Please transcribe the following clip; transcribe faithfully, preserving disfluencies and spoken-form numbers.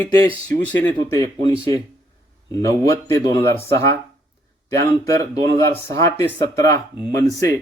ते शिवसेनेत होते एकोणीसशे नव्वद ते दोन हजार सहा. त्यानंतर दोन हजार सहा ते सतरा मनसे.